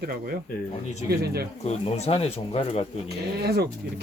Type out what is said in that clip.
더라고요. 예. 아니 저기 그래서 이제 그 논산에 종가를 갔더니 계속 이렇게.